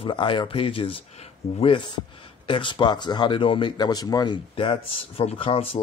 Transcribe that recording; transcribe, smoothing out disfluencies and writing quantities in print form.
From the IR pages with Xbox and how they don't make that much money. That's from the console.